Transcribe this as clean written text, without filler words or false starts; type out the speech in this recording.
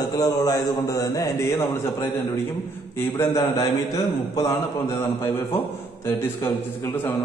Circular road ആയതുകൊണ്ട് തന്നെ അതിന്റെ എ നമ്മൾ സെപ്പറേറ്റ് കണ്ടുപിടിക്കും. ഇവിടെ എന്താണ്? ഡയമീറ്റർ 30 ആണ്. അപ്പോൾ എന്താണ്? Pi by 4 30 square, which to 7.